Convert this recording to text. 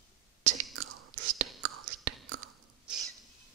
Tingles, tingles, tingles.